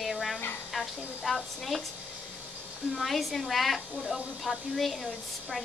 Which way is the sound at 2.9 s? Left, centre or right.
Centre.